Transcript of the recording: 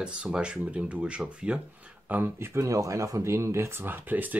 Als zum Beispiel mit dem DualShock 4. Ich bin ja auch einer von denen, der zwar PlayStation